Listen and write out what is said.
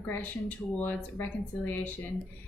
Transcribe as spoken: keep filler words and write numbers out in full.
Progression towards reconciliation.